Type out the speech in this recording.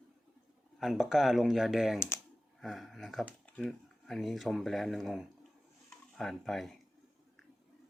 อันปาก้าลงยาแดง นะครับ อันนี้ชมไปแล้วหนึ่งองค์ ผ่านไป